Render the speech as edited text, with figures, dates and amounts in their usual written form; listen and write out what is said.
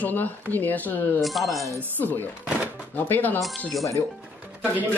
呢，一年是840左右，然后贝塔呢是960。再给你们。